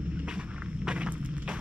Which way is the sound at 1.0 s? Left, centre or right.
Right.